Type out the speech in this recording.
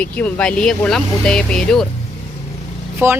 ലഭിക്കും. വലിയകുളം, ഉദയപേരൂർ. ഫോൺ.